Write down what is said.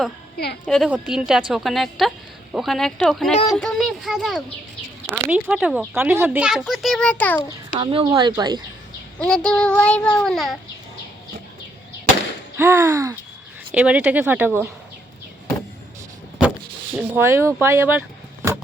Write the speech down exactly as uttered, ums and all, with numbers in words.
না। এ দেখো তিনটে আছে, ওখানে একটা, ওখানে একটা, ওখানে একটা। তুমি ফাটাও। আমি ফাটাবো? কানে হাত দিয়েছো। চাকুতে ফাটাও। আমিও ভয় পাই। না, তুমি ভয় পাও না। হ্যাঁ, এবার এটাকে ফাটাবো। ভয়ও পাই আবার।